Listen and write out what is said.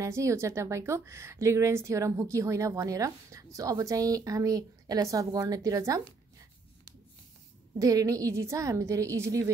चाहिँ यो चाहिँ तपाईँको लेग्रेन्ज थ्योरम हो कि होइन भनेर। सो अब चाहिँ हामी यसलाई सल्भ गर्नेतिर जाऊँ। धेरै नै इजी छ, हामी धेरै इजिली।